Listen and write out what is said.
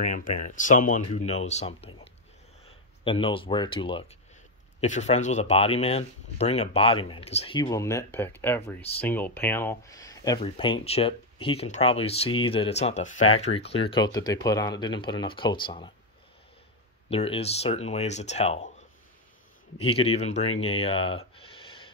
Grandparent, someone who knows something and knows where to look. If you're friends with a body man, bring a body man, because he will nitpick every single panel, every paint chip. He can probably see that it's not the factory clear coat that they put on it, didn't put enough coats on it. There is certain ways to tell. He could even bring a